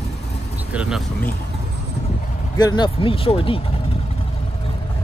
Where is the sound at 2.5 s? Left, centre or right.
Centre.